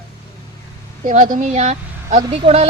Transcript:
तेव्हा तुम्ही या. अगदी कोणाला.